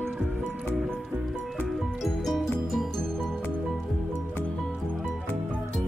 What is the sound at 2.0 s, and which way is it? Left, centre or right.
Music, centre.